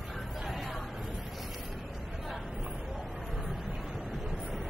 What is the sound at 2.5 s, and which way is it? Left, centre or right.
Chatter, right.